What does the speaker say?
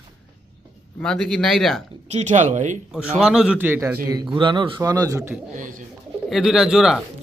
মাদি কি নাইরা? চুইঠাল ভাই। ও, শোয়ানো ঝুটি এটা আর কি, ঘুরানোর শোয়ানো ঝুটি। এই যে। এই দুইটা জোড়া।